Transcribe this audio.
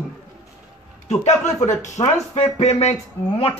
To calculate for the transfer payment.